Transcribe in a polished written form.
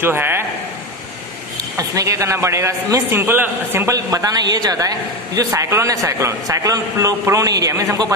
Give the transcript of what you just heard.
जो है उसमें क्या करना पड़ेगा, mean simple simple बताना ये चाहता है कि जो साइक्लोन है, cyclone prone area means हमको।